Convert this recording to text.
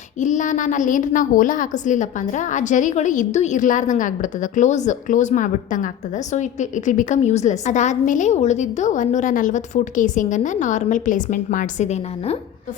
ಇಲ್ಲ ನಾನು ಅಲ್ಲಿ ಏನ್ರ ನಾ ಹೋಲ ಹಾಕಿಸ್ಲಿಲ್ಲಪ್ಪ ಅಂದ್ರೆ ಆ ಜರಿಗಳು ಇದ್ದು ಇರ್ಲಾರ್ದಂಗೆ ಆಗ್ಬಿಡ್ತದೆ, ಕ್ಲೋಸ್ ಕ್ಲೋಸ್ ಮಾಡಿಬಿಟ್ಟಂಗೆ ಆಗ್ತದೆ. So it will become useless. ಅದಾದಮೇಲೆ ಉಳಿದಿದ್ದು 140 ಫೂಟ್ ಕೇಸಿಂಗನ್ನು ನಾರ್ಮಲ್ ಪ್ಲೇಸ್ಮೆಂಟ್ ಮಾಡಿಸಿದೆ ನಾನು.